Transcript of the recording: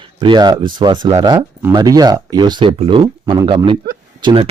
ప్రియ విశ్వాసులారా, మరియా యోసేపులు మనం గమనించినట్లయితే.